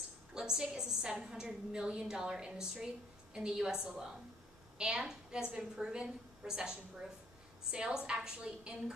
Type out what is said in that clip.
Lipstick is a $700 million industry in the US alone, and it has been proven recession-proof. Sales actually increase.